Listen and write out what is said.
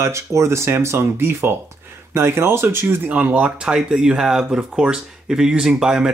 Touch or the Samsung default. Now you can also choose the unlock type that you have, but of course, if you're using biometric